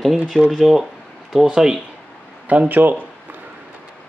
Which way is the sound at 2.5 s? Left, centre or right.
Right.